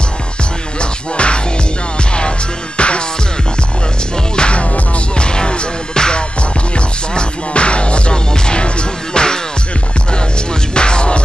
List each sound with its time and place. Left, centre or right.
0.7 s music: left
2.8 s music: left
4.4 s music: left
10.7 s music: left